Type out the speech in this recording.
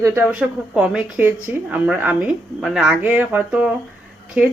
এটা অবশ্য খুব কমই খেয়েছি আমি, মানে আগে হয়তো খেয়েছি।